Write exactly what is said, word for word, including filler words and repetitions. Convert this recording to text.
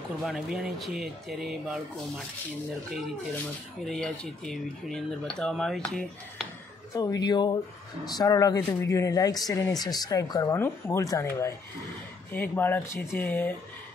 કુરબાન અભિયાની છે. અત્યારે બાળકો માટીની અંદર કઈ રીતે રમત રમી રહ્યા છે તે વિડીયોની અંદર બતાવવામાં આવે છે. તો વિડીયો સારો લાગે તો વિડીયોને લાઇક, શેર અને સબસ્ક્રાઈબ કરવાનું ભૂલતા નહીં ભાઈ. એક બાળક છે તે.